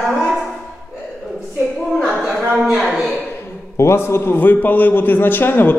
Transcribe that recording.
Все комнаты равняли. У вас вот вы полы вот изначально вот